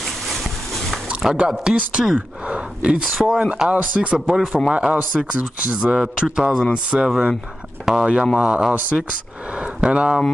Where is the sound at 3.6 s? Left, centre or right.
Right.